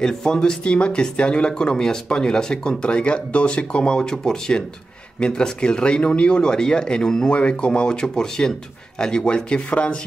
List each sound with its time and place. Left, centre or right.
0.0 s speech: centre